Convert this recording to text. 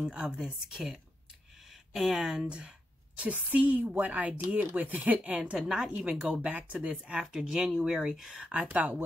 Of this kit. And to see what I did with it and to not even go back to this after January, I thought.